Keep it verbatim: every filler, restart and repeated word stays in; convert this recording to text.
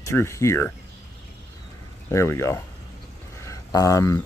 Through here. There we go. Um,